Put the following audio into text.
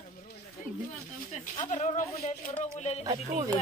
Atuvi.